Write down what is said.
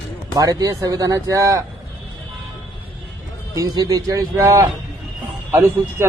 भारतीय संविधानाच्या 342व्या अनुसूचीच्या.